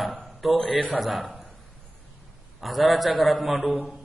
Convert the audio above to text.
तो 1000. हजाराच्या घरात मांडू.